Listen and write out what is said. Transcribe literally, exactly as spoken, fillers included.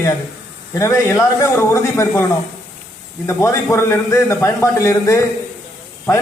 கிடையாது. எனவே எல்லாருமே ஒரு உறுதி மேற்கொள்ளணும். இந்த போதைப் பொருளிலிருந்து, இந்த பயன்பாட்டிலிருந்து.